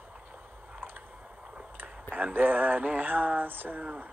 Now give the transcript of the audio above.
And then it has to.